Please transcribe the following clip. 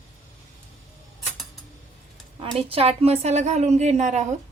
आणि चाट मसाला घालून घेणार आहोत.